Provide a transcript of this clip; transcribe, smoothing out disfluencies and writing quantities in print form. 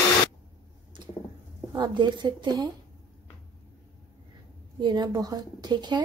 आप देख सकते हैं ये ना बहुत थिक है।